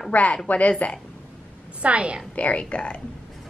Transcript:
Red, what is it? Cyan. Very good.